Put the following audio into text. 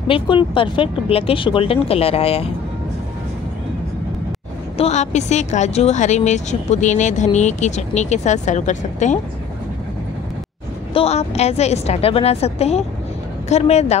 बिल्कुल perfect blackish golden colour आया है। तो आप इसे काजू, हरी मिर्च, पुदीने, धनिए की चटनी के साथ सर्व कर सकते हैं। तो आप as a starter बना सकते हैं। घर में।